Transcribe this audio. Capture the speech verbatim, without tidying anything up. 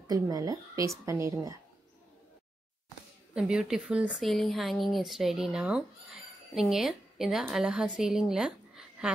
மேலே பேஸ்ட் பண்ணிடுங்க. Beautiful ceiling hanging is ready now. நீங்கள் இதை அழகாக சீலிங்கில்.